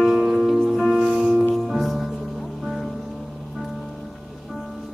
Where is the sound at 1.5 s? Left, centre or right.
Centre.